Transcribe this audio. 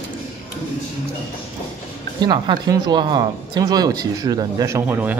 你哪怕听说哈，听说有歧视的，你在生活中也很。